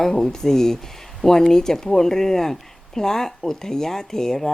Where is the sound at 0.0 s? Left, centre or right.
Centre.